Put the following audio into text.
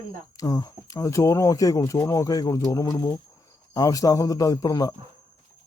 ആ, അത് ചോറിന് ഓക്കെ ആയിക്കോളും, ചോറിന് ഓക്കെ ആയിക്കോളും. ചോറിന് വിടുമ്പോൾ ആവശ്യത്തിന് ആ സമയത്തിട്ടാ ഇപ്പടണ്ട.